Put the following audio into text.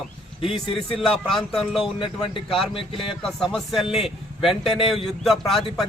ఈ సిరిసిల్ల ప్రాంతంలో ఉన్నటువంటి కార్మికుల యొక్క సమస్యల్ని వెంటనే యుద్ధ ప్రాతిపదిక.